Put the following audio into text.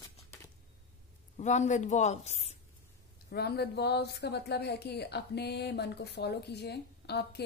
Run with wolves. Run with wolves का मतलब है कि अपने मन को फॉलो कीजिए। आपके।